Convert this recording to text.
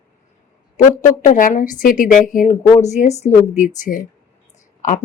প্রত্যেকটা রানার সেটই দেখেন গর্জিয়াস লুক দিচ্ছে।